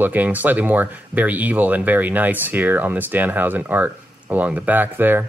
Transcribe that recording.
Looking slightly more very evil than very nice here on this Danhausen art along the back there.